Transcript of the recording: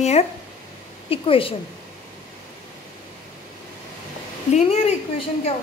Equation. Linear equation क्या?